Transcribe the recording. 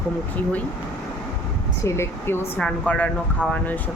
মুখোমুখি হই। ছেলেকেও স্নান করানো, খাওয়ানো এসব।